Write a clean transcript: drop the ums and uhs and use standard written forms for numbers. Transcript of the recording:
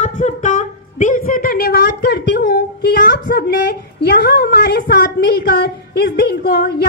आप सबका दिल से धन्यवाद करती हूँ कि आप सबने यहाँ हमारे साथ मिलकर इस दिन को।